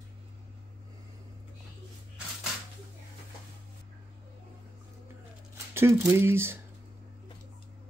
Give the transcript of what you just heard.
Two, please.